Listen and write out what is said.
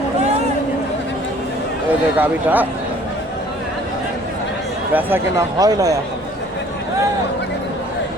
এই যে গাভীটা বেচা কেনা হয় না এখন।